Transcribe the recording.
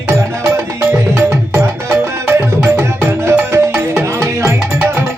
கணபதியே, காத்தருள வேணுமையா கணபதியே. சாமி ஐந்து கரம்.